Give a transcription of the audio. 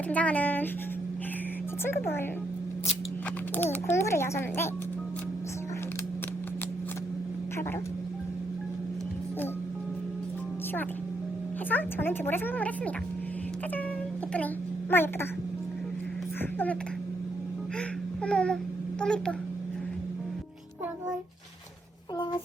등장하는 제 친구분이 공구를 여셨는데 이거 바로바로 이 슈아들 해서 저는 드보에 성공을 했습니다. 짜잔, 예쁘네. 와, 예쁘다. 너무 예쁘다. 어머 어머, 너무 예뻐. 여러분 안녕하세요.